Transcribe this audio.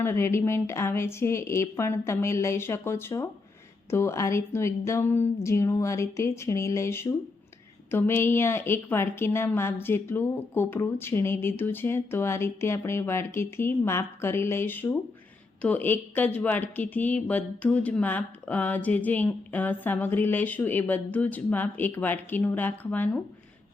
Readymade આવે છે એ પણ તમે લઈ શકો છો. તો આ રીતનું એકદમ ઝીણું આ રીતે છીણી લઈશું. તો મેં અહીંયા એક વાડકીના માપ જેટલું કોપરું છીણી લીધું છે. તો આ રીતે આપણે વાડકીથી માપ કરી લઈશું. તો એક જ વાડકીથી બધું જ માપ, જે જે સામગ્રી લઈશું એ બધું જ માપ એક વાટકીનું રાખવાનું.